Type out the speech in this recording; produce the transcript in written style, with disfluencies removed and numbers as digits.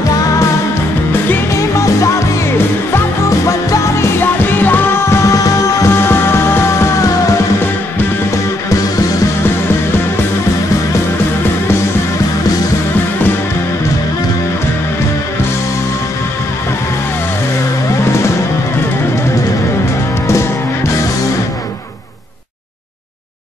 Kini mencari satu pencari yang hilang.